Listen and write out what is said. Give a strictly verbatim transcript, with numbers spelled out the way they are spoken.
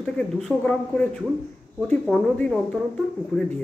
থেকে দুশো গ্রাম করে চুন প্রতি পনেরো দিন অন্তর অন্তর পুকুরে দিয়ে।